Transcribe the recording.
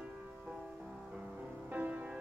(no speech)